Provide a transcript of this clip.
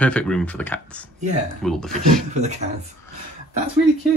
Perfect room for the cats. Yeah. With all the fish. For the cats. That's really cute.